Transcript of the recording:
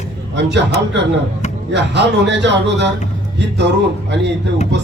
आमचे हाल करणार. या हाल होण्याच्या अगोदर ही तरुण आणि इथे उपस्थित.